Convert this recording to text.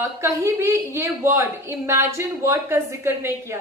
कहीं भी ये word imagine word का जिक्र नहीं किया।